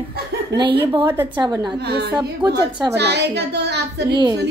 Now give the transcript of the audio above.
नहीं, ये बहुत अच्छा बनाती है, सब कुछ अच्छा बनाती है। तो आप सभी।